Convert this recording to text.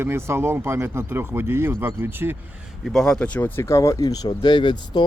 Салон, пам'ять на трьох водіїв, два ключі і багато чого цікавого іншого. 9100.